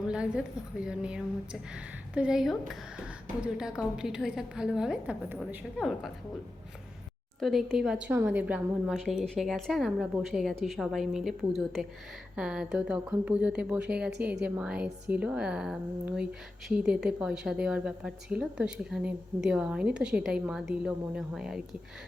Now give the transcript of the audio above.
লাগছে তো ওই জন্য এরকম হচ্ছে। তো যাই হোক, পুজোটা কমপ্লিট হয়ে যাক ভালোভাবে, তারপর তোমাদের সঙ্গে আবার কথা বলবো। তো দেখতেই পাচ্ছ আমাদের ব্রাহ্মণ মশাই এসে গেছে আর আমরা বসে গেছি সবাই মিলে পুজোতে। তো তখন পুজোতে বসে গেছি। এই যে মা এসেছিলো, ওই সিঁদেতে পয়সা দেওয়ার ব্যাপার ছিল, তো সেখানে দেওয়া হয়নি, তো সেটাই মা দিল মনে হয় আর কি।